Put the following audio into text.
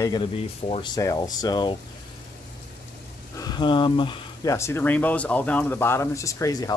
Going to be for sale. So, yeah, see the rainbows all down to the bottom. It's just crazy how